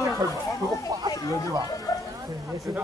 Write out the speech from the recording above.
佢個花食咗啫嘛。